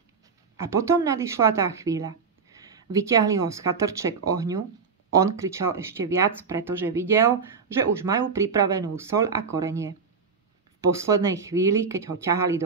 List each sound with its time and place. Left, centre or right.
0.6 s speech: centre
11.0 s speech: centre